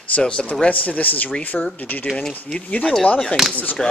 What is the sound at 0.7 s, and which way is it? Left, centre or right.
Speech, left.